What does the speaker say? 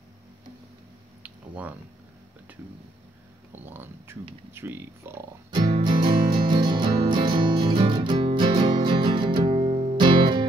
A 1, a 2, a 1, 2, 3, 4.